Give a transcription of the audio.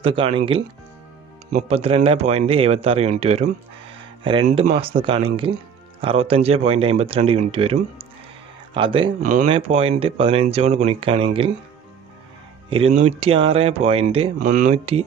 മാസത്തേക്കാണെങ്കിൽ 32.76 unit വരും. 2 മാസത്തേക്കാണെങ്കിൽ 65.52 unit വരും. അത് 3.15 കൊണ്ട് ഗുണിക്കുകയാണെങ്കിൽ 206.